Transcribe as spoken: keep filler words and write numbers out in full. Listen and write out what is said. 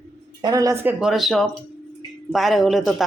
কারণ আজকে ঘরে সব, বাইরে হলে তো।